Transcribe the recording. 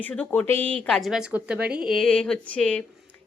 শুধু কোর্টেই কাজবাজ করতে পারি। এ হচ্ছে।